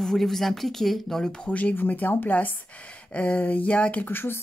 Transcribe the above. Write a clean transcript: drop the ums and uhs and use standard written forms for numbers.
Vous voulez vous impliquer dans le projet que vous mettez en place. Il y a quelque chose.